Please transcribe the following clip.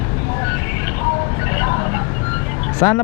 Sana.